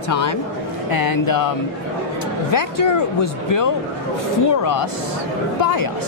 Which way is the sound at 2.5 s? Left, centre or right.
Left.